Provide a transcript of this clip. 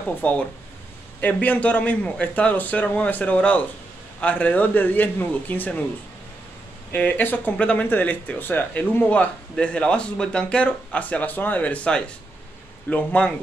Por favor. El viento ahora mismo está a los 0,90 grados, alrededor de 10 nudos, 15 nudos. Eso es completamente del este, o sea, el humo va desde la base Supertanquero hacia la zona de Versalles, Los Mangos.